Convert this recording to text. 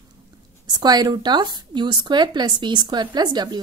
Square root of u square plus v square plus w.